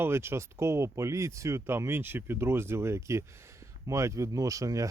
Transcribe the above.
Частково поліцію, там інші підрозділи, які мають відношення.